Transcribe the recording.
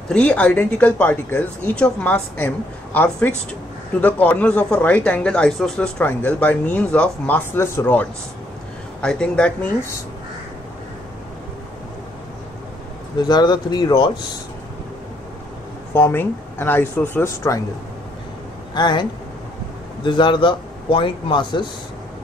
Three identical particles, each of mass m, are fixed to the corners of a right angle isosceles triangle by means of massless rods. I think that means these are the three rods forming an isosceles triangle, and these are the point masses.